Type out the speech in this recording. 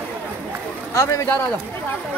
आपने मैं जा रहा हूँ।